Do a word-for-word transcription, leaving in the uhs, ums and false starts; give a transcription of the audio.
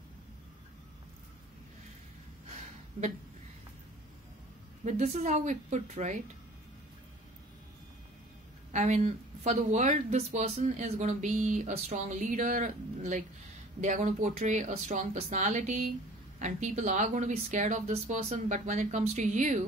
But, but this is how we put, right? I mean, for the world, this person is gonna be a strong leader. Like, they are gonna portray a strong personality, and people are gonna be scared of this person. But when it comes to you,